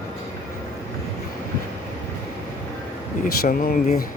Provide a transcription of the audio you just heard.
І, шановні,